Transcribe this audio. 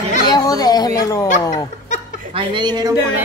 Viejo, déjemelo. Ahí me dijeron poner.